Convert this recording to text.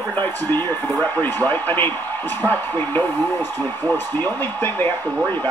Nights of the year for the referees, right? I mean, there's practically no rules to enforce. The only thing they have to worry about.